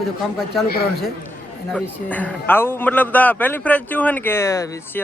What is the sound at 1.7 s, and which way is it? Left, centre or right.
A man's voice, centre.